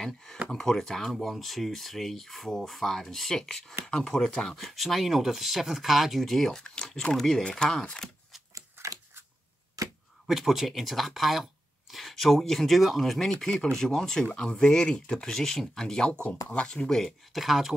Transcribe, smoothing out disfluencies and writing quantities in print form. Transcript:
And put it down. 1, 2, 3, 4, 5 and 6, and put it down. So now you know that the seventh card you deal is going to be their card, which puts it into that pile. So you can do it on as many people as you want to and vary the position and the outcome of actually where the card's going.